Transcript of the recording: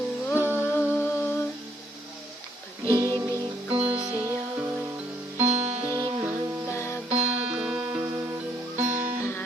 Pag-ibig ko sa'yo di magbabago.